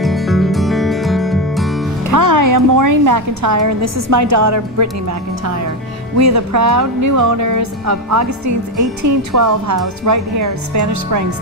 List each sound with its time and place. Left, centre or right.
0.0 s music: centre
2.0 s music: right
6.1 s speech: right